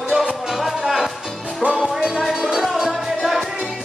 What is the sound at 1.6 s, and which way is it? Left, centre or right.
Music, right.